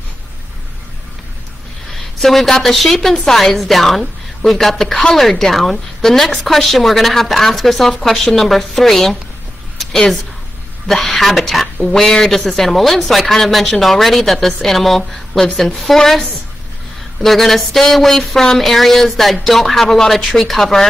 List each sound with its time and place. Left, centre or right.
1.9 s a woman's voice: centre
10.9 s a woman's voice: centre